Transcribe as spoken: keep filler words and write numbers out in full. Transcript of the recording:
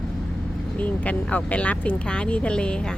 วิ่งกันออกไปรับสินค้าที่ทะเลค่ะ